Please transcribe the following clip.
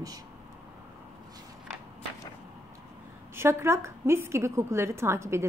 Şakrak mis gibi kokuları takip ederek.